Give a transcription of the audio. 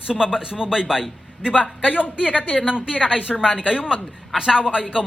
Sumubaybay, 'di ba? Kayong tira ng tira kay Sir Manny, kayong mag-asawa kayo, ikaw.